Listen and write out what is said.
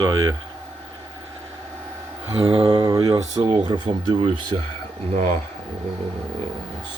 Я осцилографом дивився на